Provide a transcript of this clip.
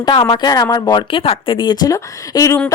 আমাকে আর আমার বরকে থাকতে দিয়েছিল। এই রুমটা।